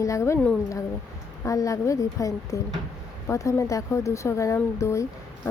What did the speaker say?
লাগবে, নুন লাগবে, আর লাগবে রিফাইন তেল। প্রথমে দেখো 200 গ্রাম দই।